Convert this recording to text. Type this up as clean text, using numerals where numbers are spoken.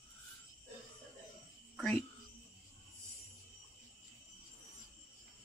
Great.